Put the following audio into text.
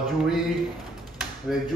Jury.